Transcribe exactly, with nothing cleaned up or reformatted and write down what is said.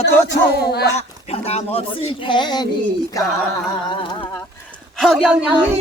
도 좋아 변함없을 테니까. 허경영이.